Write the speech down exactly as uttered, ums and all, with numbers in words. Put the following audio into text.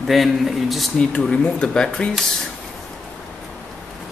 Then you just need to remove the batteries.